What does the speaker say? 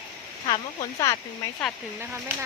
ถามว่าฝนสาดถึงไหมสาดถึงนะคะแม่น้ำ